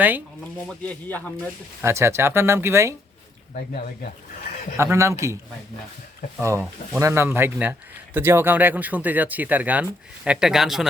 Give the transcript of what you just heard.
ভাই? আমার নাম মোহাম্মদ ইয়াহিয়া আহমেদ। আচ্ছা আচ্ছা, আপনার নাম কি ভাই? আপনার নাম কি? ও, ওনার নাম ভাইগনা। তো যাই হোক, আমরা এখন শুনতে যাচ্ছি তার গান, একটা গান শোনা।